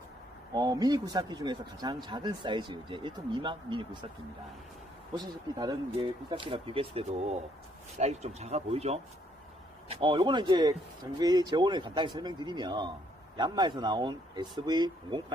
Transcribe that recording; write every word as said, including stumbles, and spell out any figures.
어, 미니 굴삭기 중에서 가장 작은 사이즈, 이제 일 톤 미만 미니 굴삭기입니다. 보시다시피 다른 이제 굴삭기랑 비교했을 때도 사이즈 좀 작아 보이죠? 어, 요거는 이제 장비 제원을 간단히 설명드리면 얀마에서 나온 에스브이 공공팔.